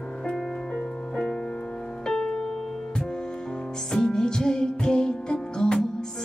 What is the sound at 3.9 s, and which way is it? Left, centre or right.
Music, centre.